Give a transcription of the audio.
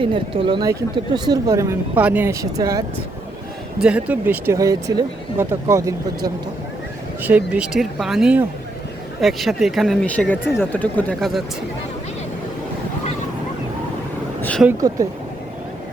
দিনের তুলনায় কিন্তু প্রচুর পরিমাণ পানি এসেছে আজ, যেহেতু বৃষ্টি হয়েছিল গত কদিন পর্যন্ত, সেই বৃষ্টির পানিও একসাথে এখানে মিশে গেছে যতটুকু দেখা যাচ্ছে। সৈকতে।